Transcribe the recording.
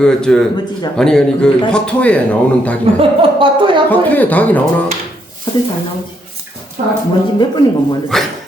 멋지죠? 아니 그 화토에 나오는 닭이네. 화토야. 화토에 닭이 나오나? 화토 잘 나오지. 뭔지 몇 번인가 모르겠어.